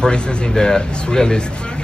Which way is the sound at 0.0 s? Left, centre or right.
Left.